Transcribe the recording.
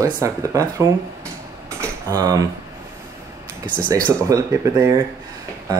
Let's start with the bathroom. I guess there's extra toilet paper there.